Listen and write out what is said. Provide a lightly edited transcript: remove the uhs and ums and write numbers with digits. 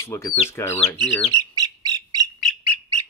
Look at this guy right here.